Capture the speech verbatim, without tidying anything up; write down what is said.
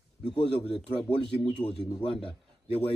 Because of the tribalism which was in Rwanda, they were.